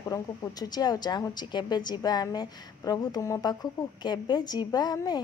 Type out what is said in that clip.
ଠାକୁରଙ୍କୁ ପୂଜୁଛି ଆଉ ଚାହୁଁଛି, କେବେ ଯିବା ଆମେ ପ୍ରଭୁ ତୁମ ପାଖକୁ, କେବେ ଯିବା ଆମେ।